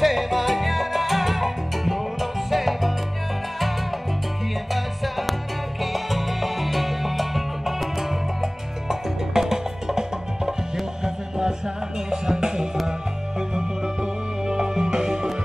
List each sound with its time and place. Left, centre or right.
0.0 s salsa music: centre
4.7 s music: centre
8.4 s music: centre
14.4 s music: right